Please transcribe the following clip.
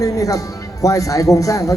นี่ครับ ควายสายโครงสร้างเขา